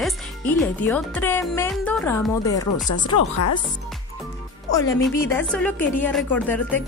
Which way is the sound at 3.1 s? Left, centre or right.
Left.